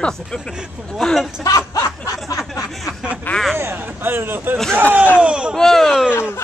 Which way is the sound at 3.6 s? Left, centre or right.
Right.